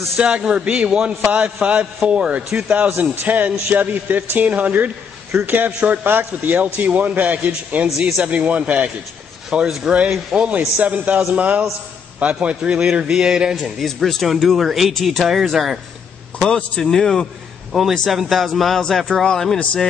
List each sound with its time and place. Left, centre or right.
0.2 s a man's voice: right
3.0 s a man's voice: right
9.5 s a man's voice: centre
9.8 s a man's voice: right
13.6 s speech: centre
16.3 s speech: centre